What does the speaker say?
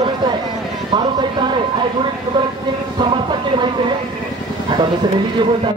Baru taitare, ai juri kin समर्थक kin baite. Ando misa neli je.